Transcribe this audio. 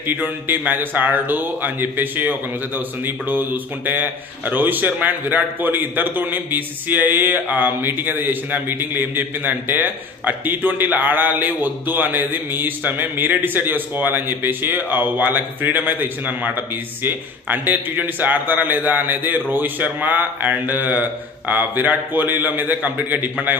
T20 matches ఆడడు అని చెప్పేసి ఒక న్యూస్ అయితే వస్తుంది. ఇప్పుడు చూసుకుంటే రోహిత్ శర్మ అండ్ విరాట్ కోహ్లీ ఇద్దరితో బీసీసీఐ మీటింగ్ అయితే చేసింది. ఆ మీటింగ్లో ఏం చెప్పిందంటే ఆ T20లు ఆడాలి వద్దు అనేది మీ ఇష్టమే, మీరే డిసైడ్ చేసుకోవాలని చెప్పేసి వాళ్ళకి ఫ్రీడమ్ అయితే ఇచ్చిందనమాట బీసీసీఐ. అంటే T20s ఆడతారా లేదా అనేది రోహిత్ శర్మ అండ్ విరాట్ కోహ్లీల మీదే కంప్లీట్గా డిపెండ్ అయి.